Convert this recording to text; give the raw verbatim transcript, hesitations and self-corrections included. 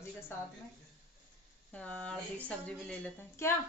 जी के साथ में हल्दी की सब्जी भी ले लेते हैं। क्या?